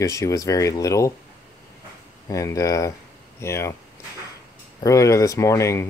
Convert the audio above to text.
Because she was very little. And, you know, earlier this morning,